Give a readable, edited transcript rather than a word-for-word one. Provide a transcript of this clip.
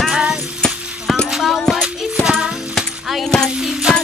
Ang bawat isa ay masipag.